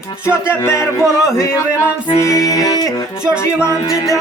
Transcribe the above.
Що тепер вороги ви нам всі, що ж Іван.